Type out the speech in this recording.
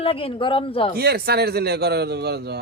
লাগিন গরম জল। কি এর সানের জন্য গরম গরম জল?